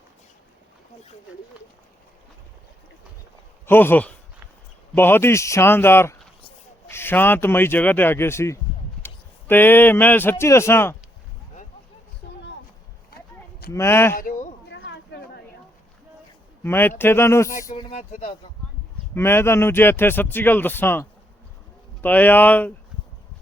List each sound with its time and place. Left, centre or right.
3.7 s speech: centre
12.2 s a sound: left
13.7 s speech: centre
14.2 s a sound: left
16.6 s speech: centre
17.5 s speech: left
19.1 s speech: centre